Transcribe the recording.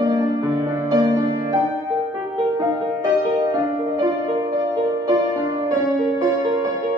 (no speech)